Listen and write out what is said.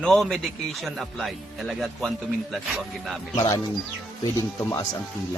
No medication applied. Talaga Quantumin Plus po ang ginamit. Maraming pwedeng tumaas ang kilay.